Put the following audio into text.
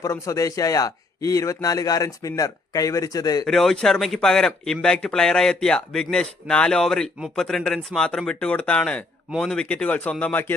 സ്വദേശിയായ ഈ 24-കാരൻ സ്പിന്നർ കൈവരിച്ചത്. രോഹിത് ശർമ്മയ്ക്ക് പകരം ഇമ്പാക്ട് പ്ലെയറായി എത്തിയ വിഘ്നേഷ് 4 ഓവറിൽ 32 റൺസ് മാത്രം വിട്ടുകൊടുത്താണ് 3 വിക്കറ്റുകൾ സ്വന്തമാക്കിയത്.